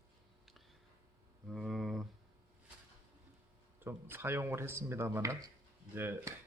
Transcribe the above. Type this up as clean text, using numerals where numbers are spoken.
좀 사용을 했습니다만은 이제.